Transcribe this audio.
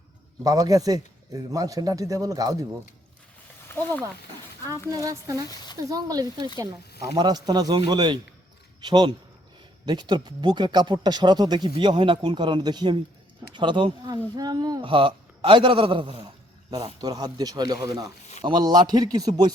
বাবা গেছে এই মাংসের নাটি দিয়ে বলে গাও দিব। ও বাবা, আপনার রাস্তা না তো জঙ্গলের ভিতরে কেন? আমার রাস্তা না জঙ্গলেই। শোন দেখি, তোর বুকের কাপড়টা সরাতো দেখি, বিয়ে হয় না কোন কারণে দেখি আমি সরাতো। আমি সরামু? হ্যাঁ, আয় দাঁড়া দাঁড়া দাঁড়া দাঁড়া দাঁড়া, তোর হাত দিয়ে সরাইলে হবে না, আমার লাঠির কিছু।